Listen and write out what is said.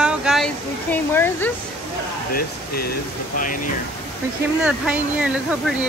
Wow, guys, we came, where is this? This is the Pioneer. We came to the Pioneer. Look how pretty.